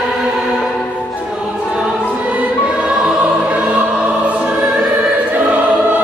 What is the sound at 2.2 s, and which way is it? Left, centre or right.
Music, centre.